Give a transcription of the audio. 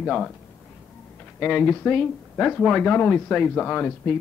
God. And you see, that's why God only saves the honest people.